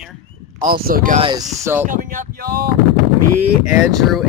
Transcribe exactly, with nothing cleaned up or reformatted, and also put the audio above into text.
Also, guys, so coming up, y'all. Me, Andrew,